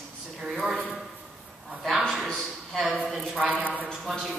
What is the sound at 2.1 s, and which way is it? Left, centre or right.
Speech, centre.